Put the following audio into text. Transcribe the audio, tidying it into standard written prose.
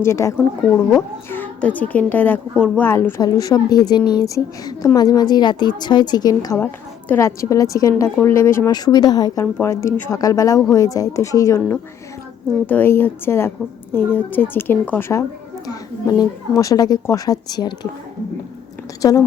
যেটা এখন করব। তো চিকেনটা দেখো করবো, আলু টালু সব ভেজে নিয়েছি। তো মাঝে মাঝেই রাতে ইচ্ছা হয় চিকেন খাওয়ার, তো রাত্রিবেলা চিকেনটা করলে বেশ আমার সুবিধা হয়, কারণ পরের দিন সকালবেলাও হয়ে যায়, তো সেই জন্য। তো এই হচ্ছে দেখো, এই যে হচ্ছে চিকেন কষা, মানে মশলাটাকে কষাচ্ছি আর কি। তো চলো।